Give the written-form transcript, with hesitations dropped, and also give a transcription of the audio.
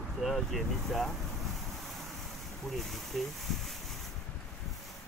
Ça, j'ai mis ça pour éviter.